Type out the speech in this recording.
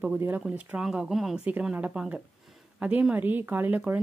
பகுதிகளாக கொஞ்சம் ஸ்ட்ராங் ஆகும், அவங்க சீக்கிரமாக நடப்பாங்க. அதே மாதிரி காலையில் குழந்தை.